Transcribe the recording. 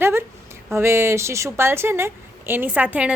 બરાબર? હવે શિશુપાલ છે ને, એની સાથે એણે.